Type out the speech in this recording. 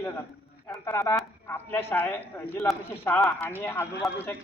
जातं. त्यानंतर आता आपल्या जिल्हा परिषद शाळा आणि आजूबाजूच्या.